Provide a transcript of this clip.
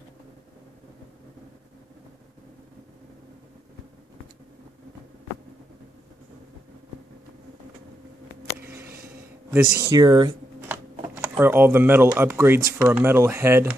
This here are all the metal upgrades for a metal head.